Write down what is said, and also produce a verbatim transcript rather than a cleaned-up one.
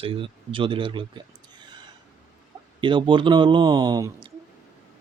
ஜோதிடர்களுக்கு. இதை பொறுத்தவரையிலும்.